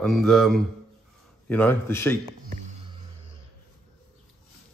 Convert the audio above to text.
And, you know, the sheep.